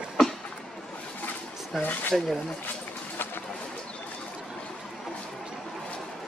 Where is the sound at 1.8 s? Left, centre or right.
Left.